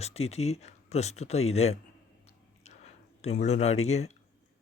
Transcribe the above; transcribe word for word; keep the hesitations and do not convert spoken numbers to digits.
ಸ್ಥಿತಿ ಪ್ರಸ್ತುತ ಇದೆ. ತಮಿಳುನಾಡಿಗೆ.